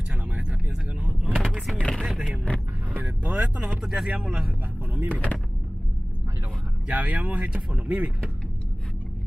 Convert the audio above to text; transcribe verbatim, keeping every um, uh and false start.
La maestra piensa que nosotros somos Wisin y Yandel, decíamos. Y de todo esto nosotros ya hacíamos las, las fonomímicas. Ahí lo voy a dejar. Ya habíamos hecho fonomímicas.